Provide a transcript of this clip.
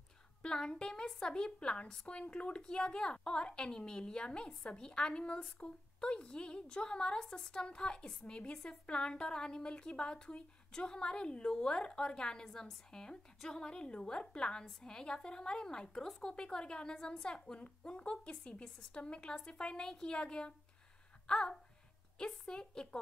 Plantae में सभी plants को इंक्लूड किया गया और एनिमेलिया में सभी एनिमल्स को। तो ये जो हमारा सिस्टम था इसमें भी सिर्फ प्लांट और एनिमल की बात हुई। जो हमारे लोअर ऑर्गेनिजम्स हैं, जो हमारे लोअर प्लांट्स हैं या फिर हमारे माइक्रोस्कोपिक ऑर्गेनिजम्स हैं, उनको किसी भी सिस्टम में क्लासिफाई नहीं किया गया। अब इससे एक